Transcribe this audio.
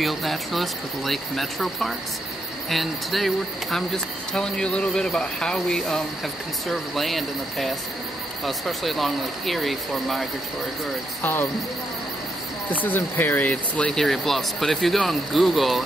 Field naturalist with Lake Metroparks, and today I'm just telling you a little bit about how we have conserved land in the past, especially along Lake Erie for migratory birds. This isn't Perry, it's Lake Erie Bluffs, but if you go on Google